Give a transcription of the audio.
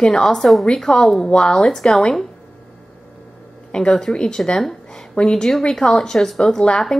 Can also recall while it's going and go through each of them. When you do recall, it shows both lapping.